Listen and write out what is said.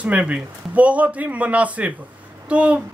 में भी बहुत ही मुनासिब। तो।